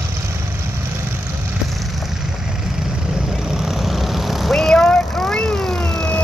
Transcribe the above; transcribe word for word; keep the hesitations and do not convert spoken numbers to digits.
We are green.